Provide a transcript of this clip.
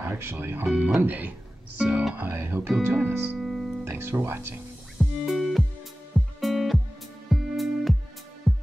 Actually, on Monday. So I hope you'll join us. Thanks for watching.